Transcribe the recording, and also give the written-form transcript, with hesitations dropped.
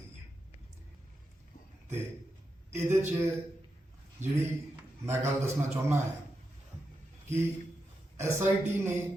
ते एह्दे च जेह्ड़ी में गल्ल दस्सना चाह्न्ना ऐ कि एसआईटी ने।